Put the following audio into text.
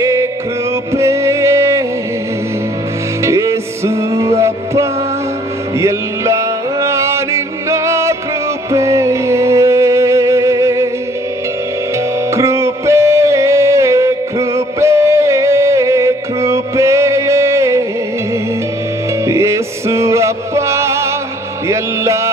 ಕೃಪೆ ಯೇಸು ಅಪ್ಪ, ಎಲ್ಲ ನಿನ್ನ ಕೃಪೆ. ಕೃಪೆ ಕೃಪೆ ಕೃಪೆ ಯೇಸು ಅಪ್ಪ, ಎಲ್ಲ.